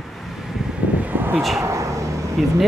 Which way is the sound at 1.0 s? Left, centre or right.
Right.